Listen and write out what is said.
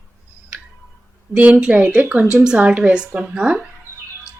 దీంట్లో అయితే కొంచెం సాల్ట్ వేసుకుంటున్నాం.